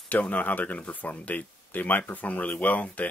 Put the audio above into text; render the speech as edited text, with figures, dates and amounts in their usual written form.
don't know how they're going to perform. They might perform really well. They